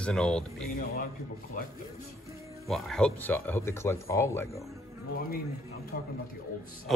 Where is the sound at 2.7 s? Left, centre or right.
Centre.